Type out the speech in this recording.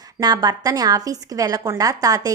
నా భర్తని ఆఫీస్కి వెళ్లకుండా తాతయ్య.